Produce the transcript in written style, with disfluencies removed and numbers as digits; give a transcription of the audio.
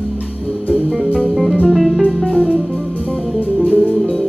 (no speech)